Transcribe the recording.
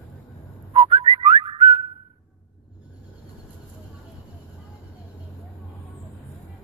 (no speech)